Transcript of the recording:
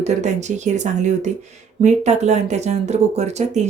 तर त्यांची खीर चांगली होती. मीठ टाकलं आणि त्याच्यानंतर कुकरच्या 3